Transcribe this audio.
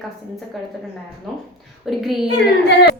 Cousins ഒക്കെ എടുത്തിട്ടുണ്ടായിരുന്നു. ഒരു ഗ്രീൻ.